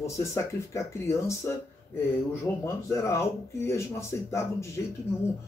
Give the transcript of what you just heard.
Você sacrificar criança, os romanos era algo que eles não aceitavam de jeito nenhum.